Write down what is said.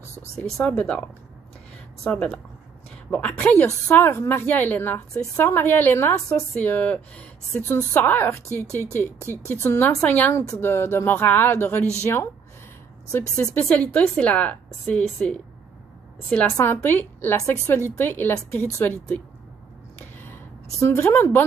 Ça. C'est les sœurs Bédard. Sœurs Bédard. Bon, après, il y a Sœur Maria Elena. Sœur Maria Elena, ça, c'est une sœur qui est une enseignante de morale, de religion. Puis ses spécialités, c'est la santé, la sexualité et la spiritualité. C'est vraiment une bonne